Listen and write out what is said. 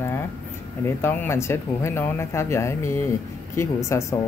นะ อันนี้ต้องหมั่นเช็ดหูให้น้องนะครับ อย่าให้มีขี้หูสะสม